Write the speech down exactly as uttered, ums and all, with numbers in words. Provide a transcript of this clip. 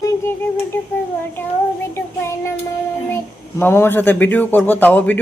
মামার সাথে ভিডিও করবো, তাও ভিডিও।